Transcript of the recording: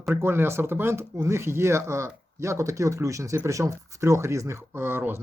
Прикольний асортимент. У них є як отакі от ключниці, причому в трьох різних розмірах.